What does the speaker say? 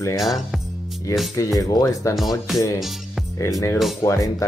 AAA. Y es que llegó esta noche el negro 40.